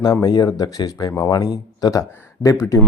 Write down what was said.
Mayor Daksheshbhai Mavani તથા deputy.